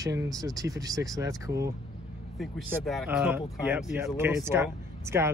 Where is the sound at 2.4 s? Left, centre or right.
Centre.